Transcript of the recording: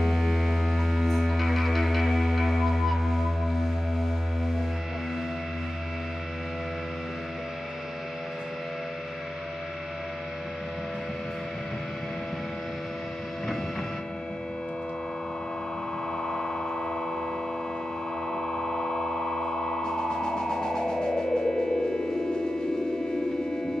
(no speech)